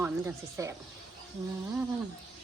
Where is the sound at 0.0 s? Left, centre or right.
Centre.